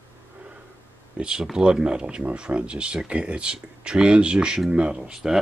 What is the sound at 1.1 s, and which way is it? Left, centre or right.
Speech, centre.